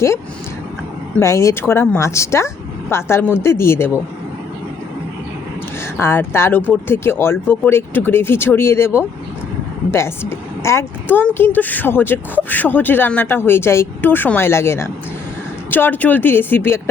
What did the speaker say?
Marinate করা মাছটা পাতার মধ্যে দিয়ে দেব, আর তার উপর থেকে অল্প করে একটু গ্রেভি ছড়িয়ে দেব। ব্যাস, একদম কিন্তু সহজে, খুব সহজে রান্নাটা হয়ে যায়, একটুও সময় লাগে না। চটজলদি রেসিপি একটা।